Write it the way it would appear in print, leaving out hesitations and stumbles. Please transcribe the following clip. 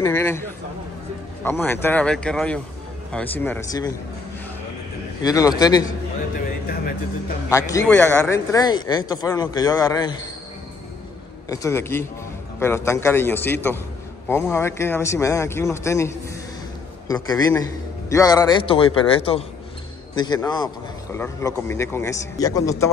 Miren, vamos a entrar a ver qué rollo. A ver si me reciben. Miren los tenis. Aquí, güey, agarré en tres. Estos fueron los que yo agarré. Estos de aquí. Pero están cariñositos. Vamos a ver qué, a ver si me dan aquí unos tenis. Los que vine. Iba a agarrar esto, güey, pero esto. Dije, no, pues el color lo combiné con ese. Ya cuando estaba